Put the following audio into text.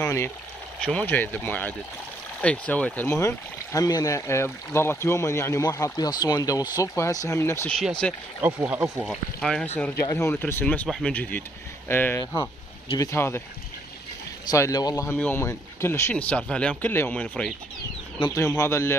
ثانية شو ما جاي يذب ماي عدل. اي سويتها. المهم همي أنا ظلت يوما يعني ما حاط فيها الصونده والصب، فهسه هم نفس الشيء. هسه عفوها عفوها هاي، هسه نرجع لها ونترس المسبح من جديد. ها جبت هذا صاير له والله هم يومين، كله شنو السالفة هالايام كله يومين فريت. ننطيهم هذا.